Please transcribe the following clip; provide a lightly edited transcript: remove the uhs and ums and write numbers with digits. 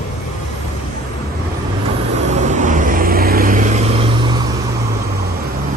(no speech)